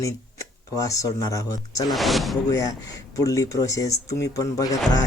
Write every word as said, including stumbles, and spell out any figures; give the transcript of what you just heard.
वास सोडणार आहोत. चला परत बघूया पुढली प्रोसेस, तुम्ही पण बघत राहा.